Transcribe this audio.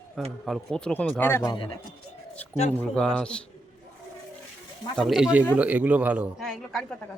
হ্যাঁ, ভালো, কত রকমের গাছ বাবা, কুমড়ো গাছ, তারপরে এই যে এগুলো, এগুলো ভালো। হ্যাঁ, এগুলো কারি পাতা গাছ।